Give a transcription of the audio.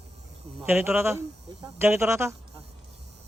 Janitor ata. Janitor ata.